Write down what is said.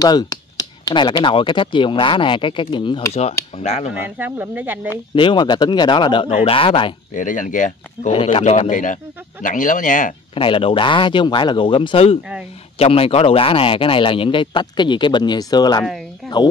Tư. Cái này là cái nồi, cái thép gì bằng đá nè, cái những hồi xưa. Bằng đá luôn hả? Sao không lụm để dành đi. Nếu mà tính ra đó là đồ đá tài. Để dành kia. Cô Tư cho anh kỳ nè. Nặng dữ lắm đó nha. Cái này là đồ đá chứ không phải là đồ gốm sứ. Trong này có đồ đá nè, cái này là những cái tách cái gì cái bình ngày xưa làm thủ.